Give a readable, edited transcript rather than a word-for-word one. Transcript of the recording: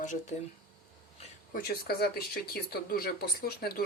Хочу сказати, що тісто дуже послушне, дуже.